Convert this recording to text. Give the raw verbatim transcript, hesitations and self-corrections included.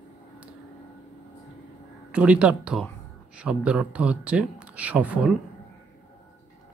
চরিতার্থ শব্দের অর্থ হচ্ছে সফল।